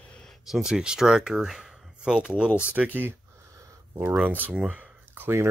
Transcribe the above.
Since the extractor felt a little sticky, we'll run some cleaner.